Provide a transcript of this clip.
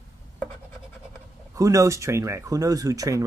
Who knows Trainwreck? Who knows who Trainwreck?